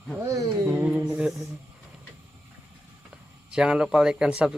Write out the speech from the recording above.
Jangan lupa like dan subscribe.